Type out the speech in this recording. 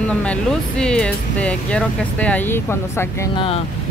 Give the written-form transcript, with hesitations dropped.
Lucy, quiero que esté ahí cuando saquen a